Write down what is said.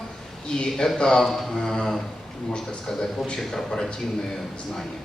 И это, можно так сказать, общекорпоративные знания.